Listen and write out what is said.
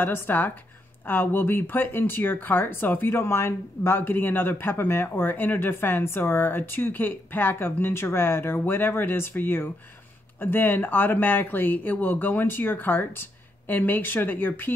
Out of stock, will be put into your cart. So if you don't mind about getting another peppermint or Inner Defense or a 2-pack of NingXia Red or whatever it is for you, then automatically it will go into your cart and make sure that your